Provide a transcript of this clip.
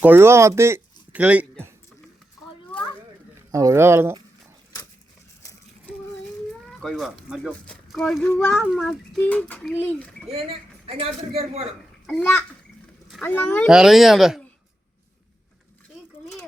കൊഴുവ, മത്തി, കിളി. ആ, കൊഴുവ പറഞ്ഞു. കൊഴുവ, മത്തി, കിളി. അല്ല, ഞങ്ങൾ ഇറങ്ങിയാണ്ട്. ഈ കിളി.